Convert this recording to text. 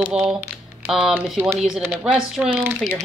If you want to use it in the restroom for your